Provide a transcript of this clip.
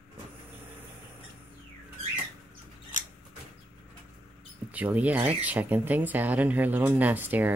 Juliet checking things out in her little nest area.